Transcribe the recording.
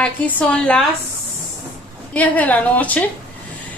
Aquí son las 10 de la noche.